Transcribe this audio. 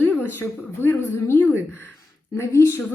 Щоб ви розуміли, навіщо ви.